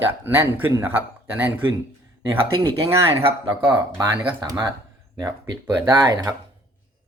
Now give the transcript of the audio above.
จะแน่นขึ้นนะครับ จะแน่นขึ้นนี่ครับเทคนิคง่ายๆนะครับ แล้วก็บานนี้ก็สามารถนะครับปิดเปิดได้นะครับ